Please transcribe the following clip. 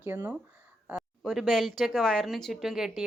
ഒരു ബെൽറ്റൊക്കെ വയറിന് ചുറ്റും കെട്ടി.